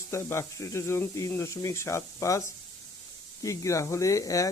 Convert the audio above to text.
বাক্সটির ওজন 3.75 কিগ্রা হলে।